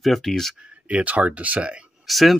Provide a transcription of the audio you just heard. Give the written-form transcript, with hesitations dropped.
50s, it's hard to say. Since